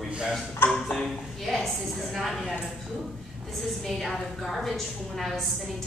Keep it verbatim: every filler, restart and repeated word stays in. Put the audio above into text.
We past the poop thing? Yes, this is not made out of poop. This is made out of garbage from when I was spending